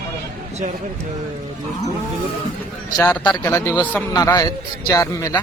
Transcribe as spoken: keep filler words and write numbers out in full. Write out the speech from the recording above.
चार तारखेला दिवस संपणार आहेत, चार मेला.